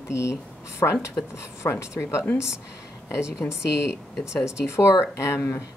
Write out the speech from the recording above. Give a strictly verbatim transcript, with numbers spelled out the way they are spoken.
The front with the front three buttons. As you can see, it says D four, M,